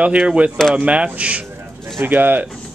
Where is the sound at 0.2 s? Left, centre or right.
Centre.